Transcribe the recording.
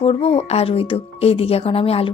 করব। আর ওই তো এইদিকে এখন আমি আলু।